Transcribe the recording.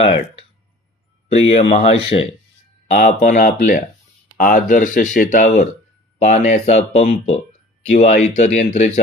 8. प्रिय महाशय, आपण आपल्या आदर्श शेतावर पाण्याचा पंप किंवा इतर यंत्रे.